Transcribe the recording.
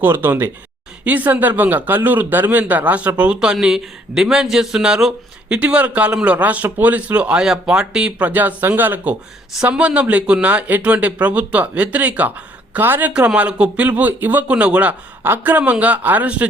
కోరుతోంది. ఈ సందర్భంగా కల్లూరు ధర్మేందర్ రాష్ట్ర ప్రభుత్వాన్ని డిమాండ్ చేస్తున్నారు. ఇటీవల కాలంలో రాష్ట్ర పోలీసులు ఆయా పార్టీ ప్రజా సంఘాలకు సంబంధం లేకున్నా, ఎటువంటి ప్రభుత్వ వ్యతిరేక కార్యక్రమాలకు పిలుపు ఇవ్వకున్నా కూడా అక్రమంగా అరెస్టు.